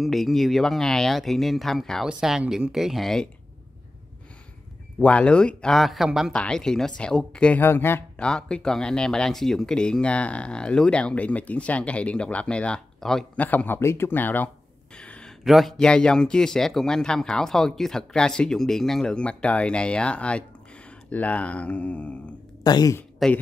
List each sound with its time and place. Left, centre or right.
0.0 s speech: centre
2.0 s speech: centre
5.0 s speech: centre
6.3 s speech: centre
7.6 s speech: left
8.2 s speech: centre
13.4 s speech: left
13.7 s speech: left
15.0 s a sound: centre
15.4 s a man's voice: centre
15.8 s speech: centre
22.6 s speech: left
23.2 s speech: centre